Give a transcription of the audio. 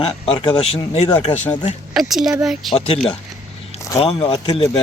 Arkadaşın neydi arkadaşın adı? Atilla Berk. Atilla. Kaan ve Atilla.